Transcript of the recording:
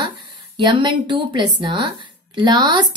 Mn2 பிளஸ்னா last.